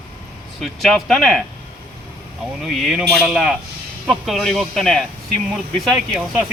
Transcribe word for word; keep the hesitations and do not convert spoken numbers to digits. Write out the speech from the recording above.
Switch off ತಾನೆ? ಅವನು ಏನು ಮಾಡಲ್ಲ, ಪಕ್ಕದ ರೋಡಿಗೆ ಹೋಗ್ತಾನೆ, ಸಿಮ್ ಮುರಿದು ಬಿಸಾಕಿ ಹೊಸ.